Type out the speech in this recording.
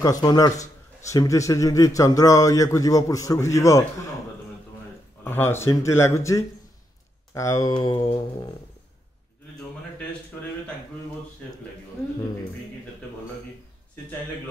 କସ୍ମୋନଟ୍ସ, ସେମିତି ସେ ଯେମିତି ଚନ୍ଦ୍ର ଇଏକୁ ଯିବ, ପୃଷ୍ଠକୁ ଯିବ, ହଁ, ସେମିତି ଲାଗୁଛି। ଆଉ ଯୋଉମାନେ ଟେଷ୍ଟ କରିବେ ତାଙ୍କୁ ବି ବହୁତ ସେଫ୍ ଲାଗିବ। ପିପିଇ ଯେତେ ଭଲ କି ସେ ଚାହିଁଲେ।